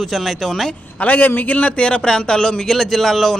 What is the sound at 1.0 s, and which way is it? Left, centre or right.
Speech, left.